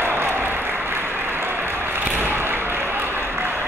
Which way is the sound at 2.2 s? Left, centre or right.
Right.